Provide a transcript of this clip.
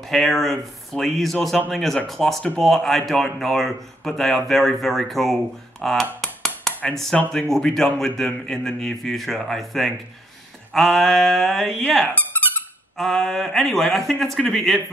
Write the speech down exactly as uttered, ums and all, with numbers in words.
Pair of fleas or something as a clusterbot. I don't know, but they are very, very cool. Uh, and something will be done with them in the near future, I think. Uh, yeah. Uh, anyway, I think that's gonna be it.